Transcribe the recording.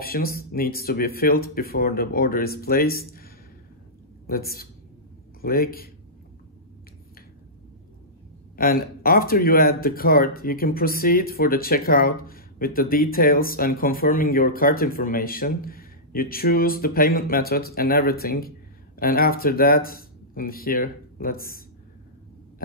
Options needs to be filled before the order is placed. Let's click. And after you add the cart, you can proceed for the checkout with the details and confirming your cart information. You choose the payment method and everything. And after that, and here, let's